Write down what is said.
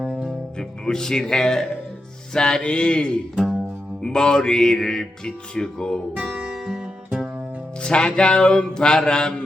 눈부신 햇살이 머리를 비추고 차가운 바람.